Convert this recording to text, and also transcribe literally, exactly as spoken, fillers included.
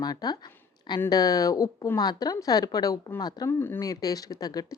And ఉప్పు మాత్రం సరిపడా ఉప్పు మాత్రం మీ టేస్ట్కి తగ్గట్టు.